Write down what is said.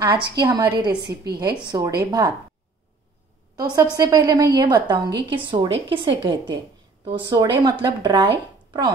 आज की हमारी रेसिपी है सोड़े भात। तो सबसे पहले मैं ये बताऊंगी कि सोड़े किसे कहते हैं। तो सोड़े मतलब ड्राई प्रॉन्स।